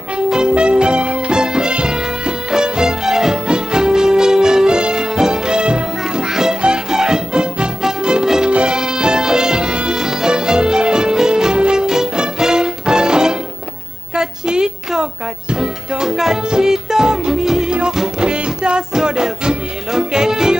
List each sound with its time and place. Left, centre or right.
0.5 s music: right
1.4 s music: right
6.9 s music: right
8.5 s music: right
8.7 s music: right
14.1 s a sound: right
15.5 s music: right
18.2 s music: right